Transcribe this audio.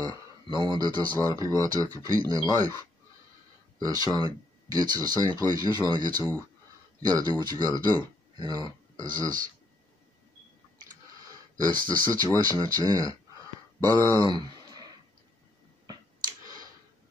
Knowing that there's a lot of people out there competing in life that's trying to get to the same place you're trying to get to, you got to do what you got to do. You know, it's the situation that you're in. But